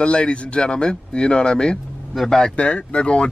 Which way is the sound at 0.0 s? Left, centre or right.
Left.